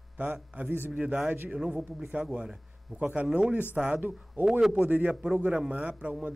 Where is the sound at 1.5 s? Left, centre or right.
Centre.